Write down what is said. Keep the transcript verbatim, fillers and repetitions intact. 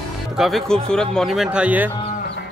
तो काफ़ी खूबसूरत मॉन्यूमेंट था ये।